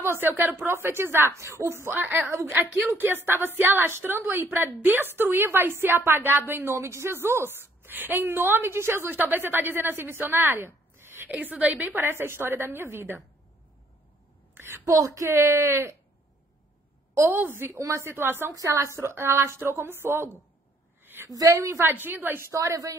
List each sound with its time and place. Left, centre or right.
0.0 s a woman's voice: right
11.3 s a woman's voice: right
12.0 s a woman's voice: right
14.5 s a sound: right
14.9 s speech: right
15.3 s a woman's voice: right
17.3 s a woman's voice: right
17.7 s speech: right
18.0 s a woman's voice: right
18.5 s a woman's voice: right
18.9 s a woman's voice: right
21.0 s a sound: right
21.4 s speech: right
21.8 s a woman's voice: right